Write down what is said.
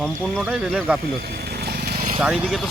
সম্পূর্ণটাই রেলের গাফিলতি। চারিদিকে তো।